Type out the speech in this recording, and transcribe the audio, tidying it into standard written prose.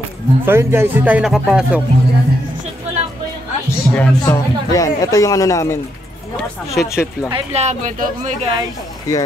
So yun guys, hindi tayo nakapasok. Shoot mo lang po yung Yan, so, ayan, ito yung ano namin. Shoot shoot lang. Hi vlog, ito my guys. Yeah.